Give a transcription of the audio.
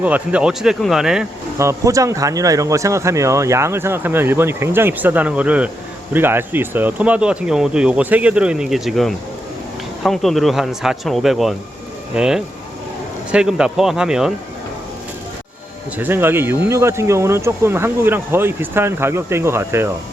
것 같은데 어찌됐든 간에 포장 단위나 이런 걸 생각하면, 양을 생각하면 일본이 굉장히 비싸다는 거를 우리가 알 수 있어요. 토마토 같은 경우도 요거 3개 들어있는 게 지금 한국 돈으로 한 4,500원, 예? 세금 다 포함하면. 제 생각에 육류 같은 경우는 조금 한국이랑 거의 비슷한 가격대인 것 같아요.